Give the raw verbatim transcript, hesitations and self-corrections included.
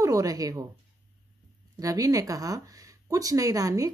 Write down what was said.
रो रहे हो? रवि ने कहा, कुछ नहीं रानी।